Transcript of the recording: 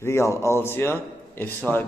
Real alıcıya, ev sahibi.